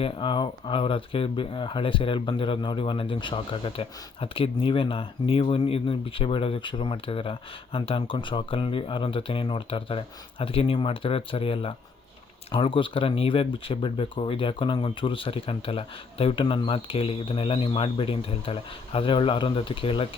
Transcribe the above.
ಅವ್ರು ಅದಕ್ಕೆ ಹಳೆ ಸೀರೆಯಲ್ಲಿ ಬಂದಿರೋದು ನೋಡಿ ಒಂದೊಂದು ಶಾಕ್ ಆಗುತ್ತೆ. ಅದಕ್ಕೆ ಇದು ನೀವೇನಾ, ನೀವು ಇದನ್ನ ಭಿಕ್ಷೆ ಬೇಡೋದಕ್ಕೆ ಶುರು ಮಾಡ್ತಿದ್ದೀರಾ ಅಂತ ಅಂದ್ಕೊಂಡು ಶಾಕಲ್ಲಿ ಅರುಂಧತಿನೇ ನೋಡ್ತಾ ಇರ್ತಾರೆ. ಅದಕ್ಕೆ ನೀವು ಮಾಡ್ತಿರೋದು ಸರಿಯಲ್ಲ, ಅವಳಿಗೋಸ್ಕರ ನೀವ್ಯಾಕೆ ಭಿಕ್ಷೆ ಬಿಡಬೇಕು, ಇದು ಯಾಕೋ ನಂಗೆ ಒಂಚೂರು ಸರಿ ಕಾಣ್ತಾಯಿಲ್ಲ, ದಯವಿಟ್ಟು ನನ್ನ ಮಾತು ಕೇಳಿ, ಇದನ್ನೆಲ್ಲ ನೀವು ಮಾಡಬೇಡಿ ಅಂತ ಹೇಳ್ತಾಳೆ. ಆದರೆ ಅವಳು ಅರುಂಧತಿ ಕೇಳೋಕ್ಕೆ.